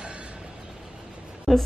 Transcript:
This